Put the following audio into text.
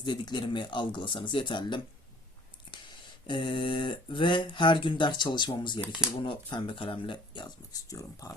Dediklerimi algılasanız yeterli. Ve her gün ders çalışmamız gerekir. Bunu pembe kalemle yazmak istiyorum. Pardon.